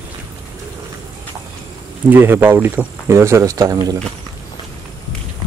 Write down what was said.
ये है बावड़ी, तो इधर से रास्ता है मुझे लगा।